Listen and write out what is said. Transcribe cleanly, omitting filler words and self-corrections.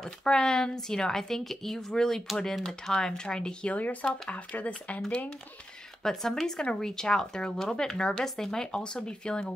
With friends. You know, I think you've really put in the time trying to heal yourself after this ending, but somebody's going to reach out. They're a little bit nervous. They might also be feeling a